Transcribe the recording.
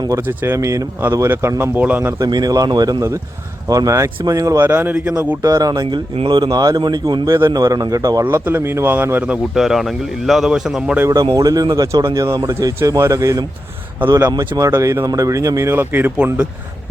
കുറച്ച് ചേമീനും അതുപോലെ കണ്ണമ്പോള അങ്ങനത്തെ മീനുകളാണ് വരുന്നത്. അപ്പോൾ മാക്സിമം നിങ്ങൾ വരാനിരിക്കുന്ന കൂട്ടുകാരാണെങ്കിൽ നിങ്ങളൊരു 4 മണിക്ക് മുൻപേ തന്നെ വരണം കേട്ടോ. വള്ളത്തിൽ മീൻ വാങ്ങാൻ വരുന്ന കൂട്ടുകാരാണെങ്കിൽ, ഇല്ലാതെ പക്ഷം നമ്മുടെ ഇവിടെ മുകളിൽ നിന്ന് കച്ചവടം ചെയ്യുന്ന നമ്മുടെ ചേച്ചിമാരുടെ കയ്യിലും അതുപോലെ അമ്മച്ചിമാരുടെ കയ്യിലും നമ്മുടെ വിഴിഞ്ഞ മീനുകളൊക്കെ ഇരിപ്പുണ്ട്.